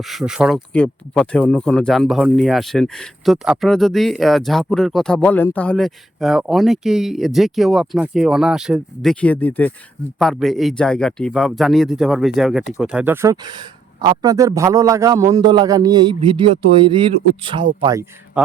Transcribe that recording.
সড়ক পথে অন্য কোনো যানবাহন নিয়ে আসেন, তো আপনারা যদি জাহাপুরের কথা বলেন তাহলে অনেকেই, যে কেউ আপনাকে অনায়াসে দেখিয়ে দিতে পারবে এই জায়গাটি বা জানিয়ে দিতে পারবে এই জায়গাটি কোথায়। দর্শক, আপনাদের ভালো লাগা মন্দ লাগা নিয়েই ভিডিও তৈরির উৎসাহ পাই।